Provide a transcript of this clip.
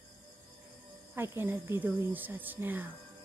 I cannot be doing such now.